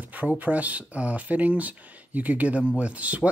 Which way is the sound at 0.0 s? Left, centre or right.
Right.